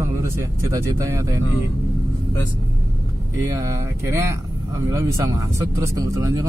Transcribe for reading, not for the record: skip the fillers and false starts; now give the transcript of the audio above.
Lurus ya, cita-citanya TNI. Terus? Iya, akhirnya alhamdulillah bisa masuk. Terus kebetulan juga.